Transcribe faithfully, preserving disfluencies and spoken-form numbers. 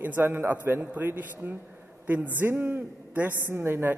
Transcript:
In seinen Adventpredigten den Sinn dessen, den er